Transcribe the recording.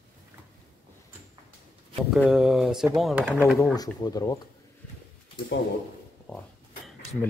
Donc c'est bon، نروح نوضو ونشوفو دروك. بسم.